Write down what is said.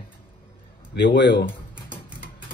De huevo.